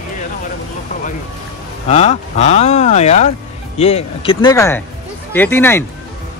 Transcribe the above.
हाँ हाँ यार, ये कितने का है? 89।